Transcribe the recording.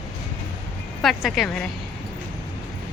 पाठचा camera आहे.